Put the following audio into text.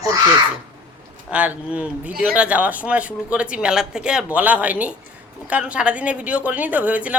খেয়েছি। আর ভিডিওটা যাওয়ার সময় শুরু করেছি মেলার থেকে, আর বলা হয়নি, কারণ সারাদিনে ভিডিও করিনি তো, ভেবেছিলাম।